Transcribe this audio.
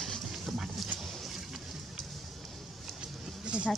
ក្បាច់។